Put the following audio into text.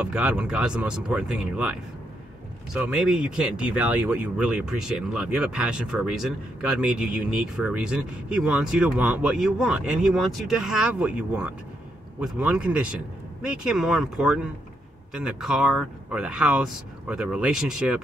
God when God's the most important thing in your life. So maybe you can't devalue what you really appreciate and love. You have a passion for a reason. God made you unique for a reason. He wants you to want what you want, and He wants you to have what you want. With one condition. Make Him more important than the car or the house or the relationship.